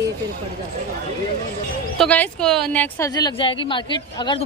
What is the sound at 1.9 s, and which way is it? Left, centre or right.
A woman's voice, centre.